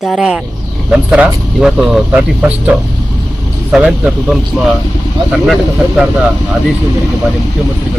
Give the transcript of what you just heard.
ನಮಸ್ಕಾರ. ಇವತ್ತು 31/7/2000 Karnataka ಸರ್ಕಾರದ ಆದೇಶದ ಮೇರೆಗೆ ಮಾನ್ಯ ಮುಖ್ಯಮಂತ್ರಿಗಳ.